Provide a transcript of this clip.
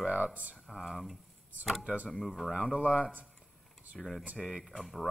Out so it doesn't move around a lot. So you're going to take a brush.